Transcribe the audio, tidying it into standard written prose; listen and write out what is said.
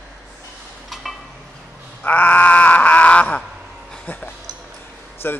Ah! So the